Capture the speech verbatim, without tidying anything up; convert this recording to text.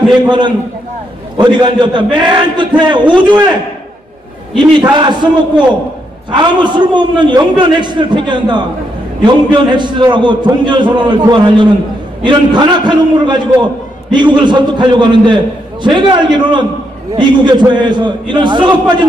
비핵화는 어디 간지 없다. 맨 끝에 오조에 이미 다 써먹고 아무 쓸모없는 영변 핵시설을 폐기한다. 영변 핵시설하고 종전선언을 교환하려는 이런 간악한 음모를 가지고 미국을 설득하려고 하는데, 제가 알기로는 미국의 조회에서 이런 썩어빠진